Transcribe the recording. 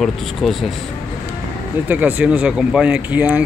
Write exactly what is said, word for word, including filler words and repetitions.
Tus cosas. En esta ocasión nos acompaña aquí Ángel.